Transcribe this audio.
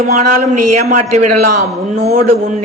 வேண்டுமானாலும் நீ ஏமாற்றி விடலாம். உன்னோடு உன்